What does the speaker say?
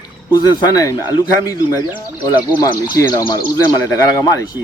ဦးဇင်းစွမ်းနိုင်တယ်မြအလှူခံပြီးလှူမယ်ဗျာဟုတ်လား။ကိုမှမရှိရင်တော့မှဦးဇင်းမှလည်းဒကာဒကာမတွေရှိ။